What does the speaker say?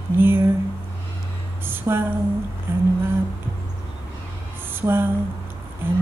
Near, swell and lap, swell and